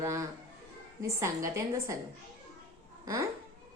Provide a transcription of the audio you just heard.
నీ సంగతి ఏంది అసలు? ఆ?